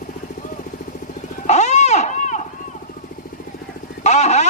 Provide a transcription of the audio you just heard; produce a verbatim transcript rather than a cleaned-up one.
ఆ! ఆహా.